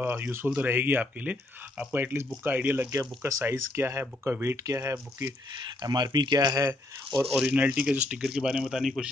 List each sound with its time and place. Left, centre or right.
0.0 s speech: right
2.9 s speech: right
3.4 s speech: right
5.8 s speech: right
7.2 s speech: centre
7.5 s speech: centre
8.3 s speech: centre